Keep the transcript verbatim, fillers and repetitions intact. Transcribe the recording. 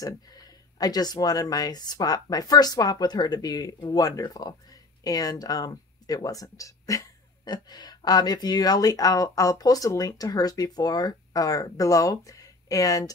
And I just wanted my swap, my first swap with her to be wonderful. And um, it wasn't. um, if you, I'll, I'll, I'll post a link to hers before or below. And